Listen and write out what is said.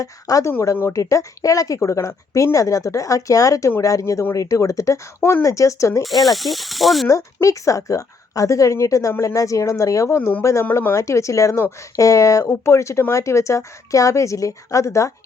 അതും കൂടെ അങ്ങോട്ടിട്ട് ഇളക്കി കൊടുക്കണം. പിന്നെ അതിനകത്തോട്ട് ആ ക്യാരറ്റും കൂടെ അരിഞ്ഞതും കൂടെ ഇട്ട് കൊടുത്തിട്ട് ഒന്ന് ജസ്റ്റ് ഒന്ന് ഇളക്കി ഒന്ന് മിക്സ് ആക്കുക. അത് കഴിഞ്ഞിട്ട് നമ്മൾ എന്നാ ചെയ്യണമെന്നറിയാവോ? മുമ്പേ നമ്മൾ മാറ്റി വെച്ചില്ലായിരുന്നോ, ഉപ്പൊഴിച്ചിട്ട് മാറ്റി വെച്ച ക്യാബേജില്ലേ, അത് ദാ.